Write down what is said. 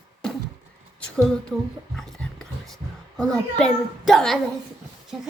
Çikolata oldu. Annem görmesin. Allah beni dövemez. Şaka.